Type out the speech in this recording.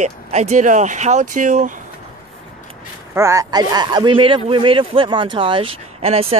I did a how to, or we made a flip montage, and I said.